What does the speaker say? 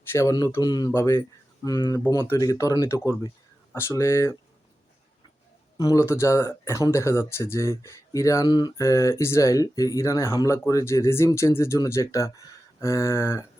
সে আবার নতুনভাবে বোমা তৈরিকে ত্বরান্বিত করবে। আসলে মূলত যা এখন দেখা যাচ্ছে যে ইসরায়েল ইরানে হামলা করে যে রেজিম চেঞ্জের জন্য যে একটা।